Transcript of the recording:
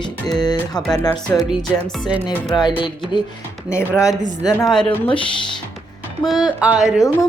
Haberler söyleyeceğim size Nevra ile ilgili. Nevra diziden ayrılmış mı, ayrılmamış?